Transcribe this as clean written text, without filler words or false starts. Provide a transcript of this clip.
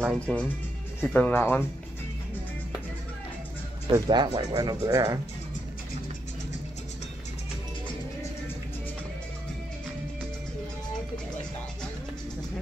19. Cheaper than that one. There's that white one over there. Yeah, I think I like that one.